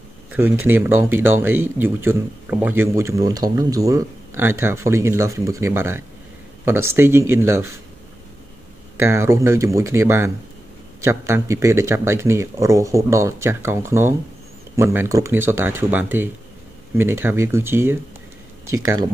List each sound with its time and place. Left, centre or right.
0.7 s speech: centre
8.9 s speech: centre